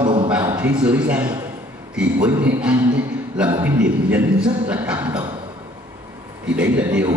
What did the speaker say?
Đồng bào thế giới ra thì với Nghệ An đấy là một cái điểm nhấn rất là cảm động. Thì đấy là điều.